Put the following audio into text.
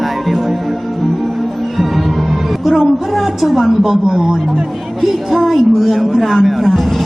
กรมพระราชวังบวร ที่ค่ายเมืองพรานไพร